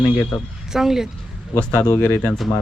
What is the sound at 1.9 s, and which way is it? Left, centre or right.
Speech, left.